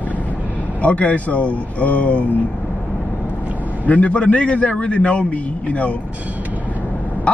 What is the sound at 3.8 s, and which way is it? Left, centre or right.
A man's voice, left.